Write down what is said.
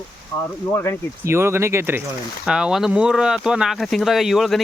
6, 7 ಗಣಿಕೆ ಐತಿ. 7 ಗಣಿಕೆ ಐತ್ರಿ. ಒಂದು 3 ಅಥವಾ 4 ತಿಂಗಳದಾಗ 7 ಗಣಿಕೆ.